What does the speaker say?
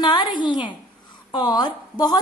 रही हैं और बहुत।